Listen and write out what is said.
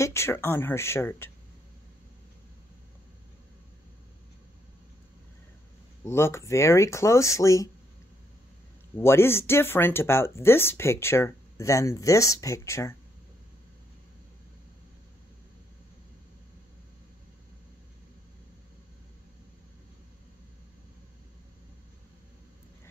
Picture on her shirt? Look very closely. What is different about this picture than this picture?